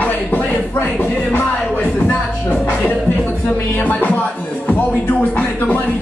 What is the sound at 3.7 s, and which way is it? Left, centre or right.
Speech, left.